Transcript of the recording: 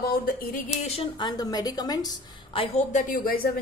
About the irrigation and the medicaments. I hope that you guys have